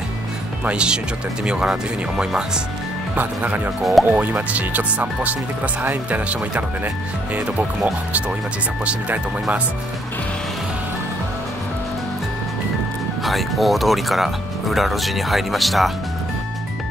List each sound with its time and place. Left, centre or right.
0.7 s speech: centre
3.2 s speech: right
13.2 s speech: centre